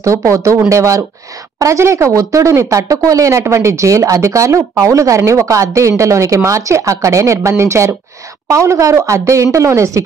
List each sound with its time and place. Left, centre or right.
0.0 s speech: right